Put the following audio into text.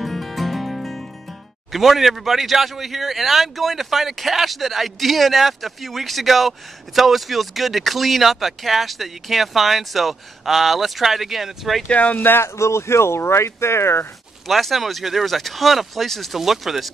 Good morning, everybody. Joshua here, and I'm going to find a cache that I DNF'd a few weeks ago. It always feels good to clean up a cache that you can't find, so let's try it again. It's right down that little hill right there. Last time I was here, there was a ton of places to look for this.